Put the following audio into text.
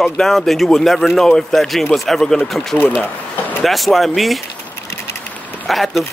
Down, then you will never know if that dream was ever going to come true or not. That's why me, I had to.